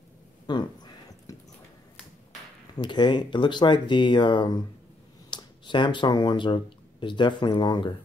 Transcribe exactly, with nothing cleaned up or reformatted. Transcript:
Hmm. Okay, it looks like the um, Samsung ones are is definitely longer.